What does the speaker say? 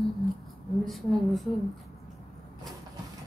Ang bilis ko mabusog.